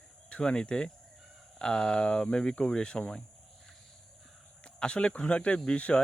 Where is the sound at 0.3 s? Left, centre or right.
Centre.